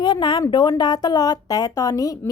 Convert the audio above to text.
เวียดนามโดนด่าตลอด แต่ตอนนี้